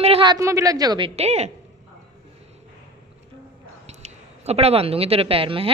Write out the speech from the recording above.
मेरे हाथ में भी लग जाएगा बेटे, कपड़ा बांध दूंगी तेरे पैर में है।